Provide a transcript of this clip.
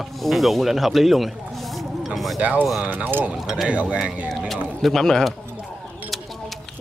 Uống rượu là nó hợp lý luôn rồi. Không mà cháo nấu mình phải để gạo gan gì mới ngon. Nước mắm rồi hả?